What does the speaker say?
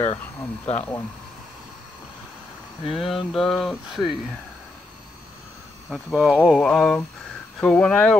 There on that one. And let's see. That's about, so when I